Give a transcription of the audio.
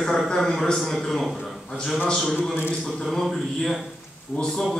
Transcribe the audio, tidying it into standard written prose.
Характерними рисами Тернополя, адже наше улюблене місто Тернопіль є уособленням.